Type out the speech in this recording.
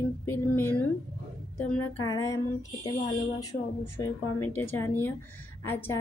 Simple menu. তোমরা কারা এমন খেতে ভালোবাসো অবশ্যই কমেন্টে জানিও। আর।